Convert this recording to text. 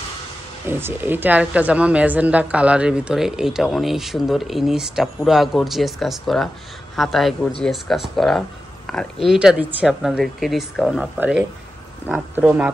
এই যে এইটা আরেকটা জামা ম্যাজেন্ডা কালারের ভিতরে, এইটা অনেক সুন্দর। এই নিচটা পুরা গর্জিয়াস কাজ করা, হাতায় গর্জিয়াস কাজ করা। আর এইটা দিচ্ছে আপনাদেরকে ডিসকাউন্ট অফারে মাত্র।